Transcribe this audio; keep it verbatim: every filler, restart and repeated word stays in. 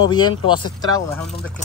Viento hace estrago. Déjame ver dónde es que